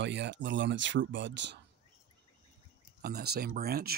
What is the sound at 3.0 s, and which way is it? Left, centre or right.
Speech, right.